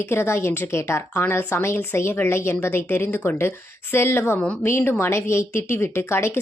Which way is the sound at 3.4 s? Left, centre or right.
Left.